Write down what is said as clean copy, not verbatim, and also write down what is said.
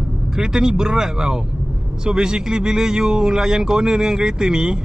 Kereta ni berat tau. So basically bila you layan corner dengan kereta ni,